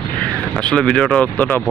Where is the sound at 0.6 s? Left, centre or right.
Centre.